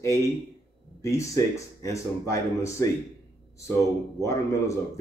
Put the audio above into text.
A, B6, and some vitamin C. So watermelons are